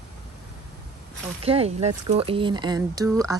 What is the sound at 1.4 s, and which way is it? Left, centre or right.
Speech, centre.